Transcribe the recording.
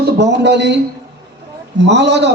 బాగుండాలి, మాలాగా.